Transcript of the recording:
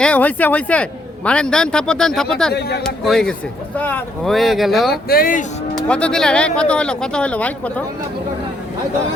এ হয়েছে হয়েছে, মারেন, দেন থাপ্পড়, দেন থাপ্পড় দেন। হয়ে গেছে, হয়ে গেল। কত দিলেন? কত হলো, কত হলো ভাই, কত?